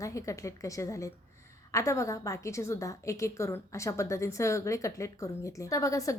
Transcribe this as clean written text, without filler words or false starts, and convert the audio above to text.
हे cutlet कसे झालेत. आता बघा बाकीचे सुद्धा एक एक करून अशा पद्धतीने सगळे कटलेट करून घेतले. आता बघा.